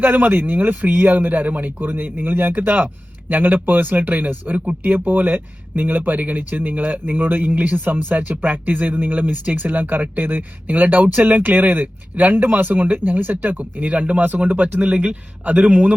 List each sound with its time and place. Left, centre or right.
0.0 s a man's voice: right